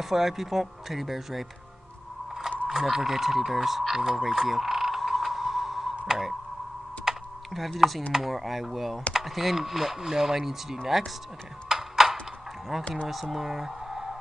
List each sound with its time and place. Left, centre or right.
0.0 s speech: centre
2.7 s speech: centre
4.2 s a sound: centre
7.1 s typing: centre
7.5 s speech: centre
11.7 s a sound: centre
12.7 s speech: centre